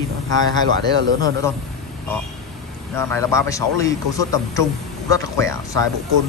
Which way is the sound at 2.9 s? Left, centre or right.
Centre.